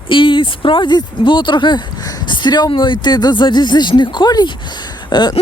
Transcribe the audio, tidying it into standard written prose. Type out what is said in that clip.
І справді було трохи стрьомно йти до залізничних колій.